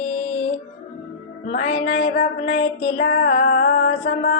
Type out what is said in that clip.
माय नाही बाप नाही तिला सांभाळ.